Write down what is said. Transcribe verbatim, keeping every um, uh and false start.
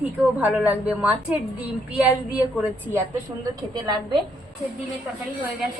থেকেও ভালো লাগবে। মাছের ডিম পেঁয়াজ দিয়ে করেছি, এত সুন্দর খেতে লাগবে। মাছের ডিমের তরকারি হয়ে গেছে।